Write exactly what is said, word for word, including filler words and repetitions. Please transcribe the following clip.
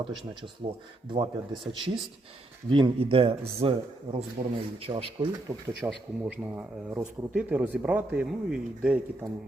Маточне число два п'ятдесят шість. Він іде з розборною чашкою, тобто чашку можна е, розкрутити, розібрати, ну і деякі там.